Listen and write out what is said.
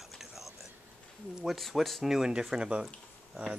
How we develop it. What's new and different about